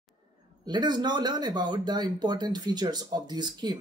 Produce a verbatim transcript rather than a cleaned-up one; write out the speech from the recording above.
Let us now learn about the important features of this scheme.